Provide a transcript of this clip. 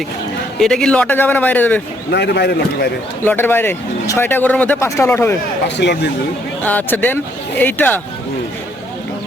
এটা কি লটে যাবে না বাইরে যাবে? না, এটা বাইরে, লটের বাইরে। লটের বাইরে। ছয়টা গরুর মধ্যে পাঁচটা লট হবে। পাঁচটা লট দিয়ে দেবে। আচ্ছা, দেন এইটা।